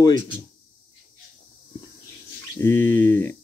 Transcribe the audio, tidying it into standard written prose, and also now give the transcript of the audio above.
8. E